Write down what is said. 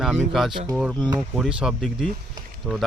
আমি কাজকর্ম করি সব দিক দিয়ে। তো।